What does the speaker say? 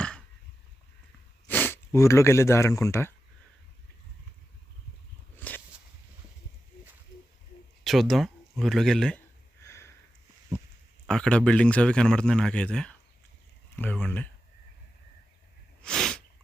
ఊర్లోకి వెళ్ళే దారి అనుకుంటా. చూద్దాం ఊర్లోకి వెళ్ళి. అక్కడ బిల్డింగ్స్ అవి కనబడుతున్నాయి నాకైతే. ఇవ్వండి.